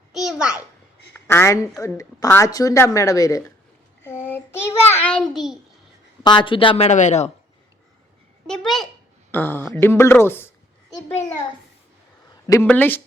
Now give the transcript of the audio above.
പാച്ചുവിന്റെ അമ്മയുടെ പേര്? പാച്ചുവിന്റെ അമ്മയുടെ പേരോ? ആ, ഡിംപിൾ റോസ്. ഡിംപിളിനെ.